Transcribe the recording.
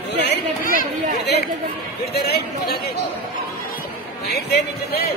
फिर से right, right से नीचे से।